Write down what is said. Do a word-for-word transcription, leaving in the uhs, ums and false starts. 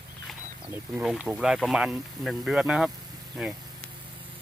อันนี้เพิ่งลงปลูกได้ประมาณหนึ่งเดือนนะครับ นี่